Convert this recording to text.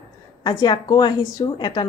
আজি আকৌ আহিছোঁ এটা।